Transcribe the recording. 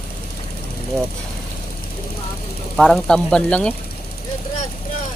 Ulit. Parang tamban lang eh.